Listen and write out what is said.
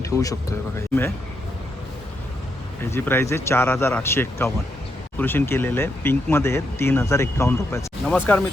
ठेवू शकतोय. बघा, हे ह्याची प्राईस आहे 4851. डेकोरेशन केलेलं आहे, पिंकमध्ये आहे, 3051 रुपयाचं. नमस्कार.